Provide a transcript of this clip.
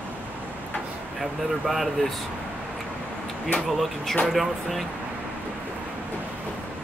Have another bite of this beautiful looking churro donut thing.